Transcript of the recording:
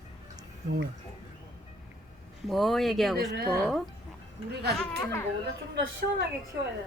영호야. 뭐 얘기하고 싶어? 우리가 느끼는 것보다 좀 더 시원하게 키워야 돼.